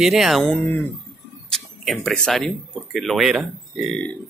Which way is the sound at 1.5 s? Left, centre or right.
Centre.